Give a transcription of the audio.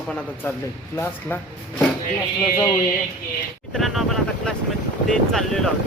आपण आता चाललोय क्लासला, क्लासला जाऊया. मित्रांनो, आपण आता क्लासमध्ये चाललेलो आहोत.